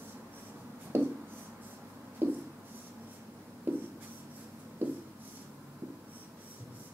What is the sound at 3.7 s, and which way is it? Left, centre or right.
Writing, right.